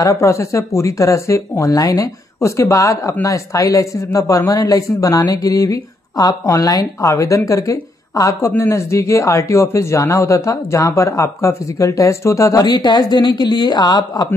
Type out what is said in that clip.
सारा प्रोसेस है पूरी तरह से ऑनलाइन है। उसके बाद अपना स्थायी लाइसेंस, अपना परमानेंट लाइसेंस बनाने के लिए भी आप ऑनलाइन आवेदन करके आपको अपने नजदीकी आरटीओ ऑफिस जाना होता था, जहां पर आपका फिजिकल टेस्ट होता था। और ये टेस्ट देने के लिए आप अपने